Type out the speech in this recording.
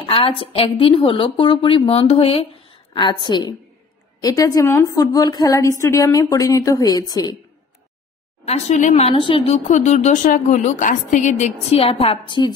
আজ একদিন হলো পুরোপুরি বন্ধ হয়ে আছে। এটা যেমন ফুটবল খেলার স্টেডিয়ামে পরিণত হয়েছে। আসলে মানুষের দুঃখ দুর্দশাগুলো কাছ থেকে দেখছি আর ভাবছি।